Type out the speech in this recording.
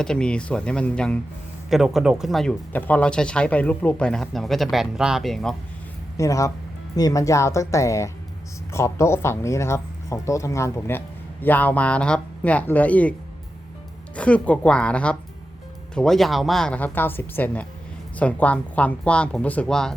จะมีส่วนนี้มันยังกระดกกระดกขึ้นมาอยู่ แต่พอเราใช้ไปลูบๆไปนะครับเนี่ยมันก็จะแบนราบเองเนาะ นี่นะครับ นี่มันยาวตั้งแต่ ขอบโต๊ะฝั่งนี้นะครับ ของโต๊ะทำงานผมเนี่ยยาวมานะครับ เนี่ยเหลืออีก คืบกว่าๆนะครับ ถือว่ายาวมากนะครับ 90 เซนเนี่ย ส่วนความกว้างผมรู้สึกว่า